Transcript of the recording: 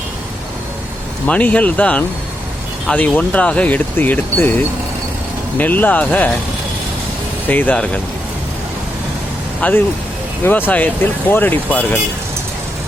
மணிகள்தான் அதை ஒன்றாக எடுத்து எடுத்து நெல்லாக செய்தார்கள். அது விவசாயத்தில் போரடிப்பார்கள்.